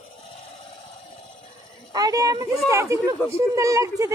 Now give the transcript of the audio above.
আরে আমাদের স্ট্যাচুগুলো খুব সুন্দর লাগছে।